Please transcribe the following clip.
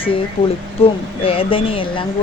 പുളിപ്പും വേദനയും എല്ലാം.